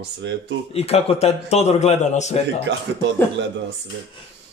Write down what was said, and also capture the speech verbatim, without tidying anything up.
Svetu. I kako te Todor gleda na sveta. I kako Todor gleda na svet.